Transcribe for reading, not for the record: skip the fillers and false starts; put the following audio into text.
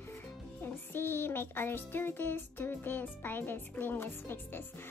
You can see, make others do this, do this, buy this, clean this, fix this.